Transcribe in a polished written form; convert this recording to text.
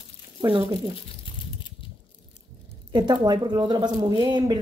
Bueno, lo que sea. Está guay porque luego te lo pasas muy bien, ¿verdad?